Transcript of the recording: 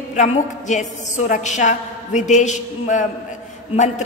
प्रमुख जैसे सुरक्षा, विदेश।